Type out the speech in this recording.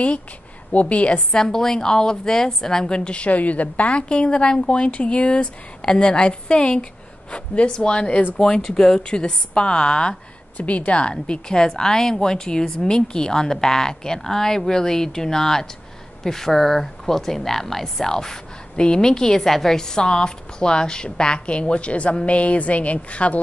Week we'll be assembling all of this, and I'm going to show you the backing that I'm going to use, and then I think this one is going to go to the spa to be done because I am going to use Minky on the back, and I really do not prefer quilting that myself. The Minky is that very soft plush backing, which is amazing and cuddly.